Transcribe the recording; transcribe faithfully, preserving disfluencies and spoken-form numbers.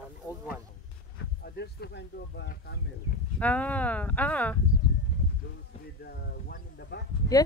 An old one. Uh, there's two kind of uh, camel. Ah, ah. Those with uh, one in the back. Yeah.